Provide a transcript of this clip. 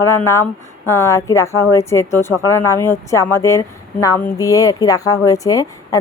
নাম আর কি রাখা হয়েছে। তো ছখানা নামই হচ্ছে আমাদের নাম দিয়ে আর কি রাখা হয়েছে।